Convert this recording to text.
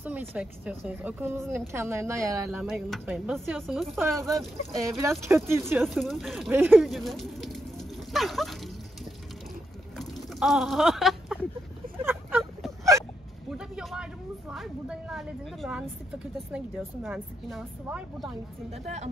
Su mu içmek istiyorsunuz? Okulumuzun imkanlarından yararlanmayı unutmayın. Basıyorsunuz, sonra da biraz kötü içiyorsunuz. Benim gibi. Aa. Burada bir yol ayrımımız var. Buradan ilerlediğinde mühendislik fakültesine gidiyorsun. Mühendislik binası var. Buradan gittiğinde de